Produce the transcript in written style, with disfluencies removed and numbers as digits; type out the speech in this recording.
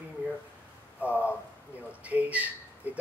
Creamier, taste. It